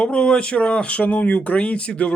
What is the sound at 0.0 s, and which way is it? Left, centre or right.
Speech, left.